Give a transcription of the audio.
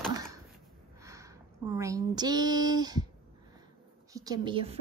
Rangy. He can be your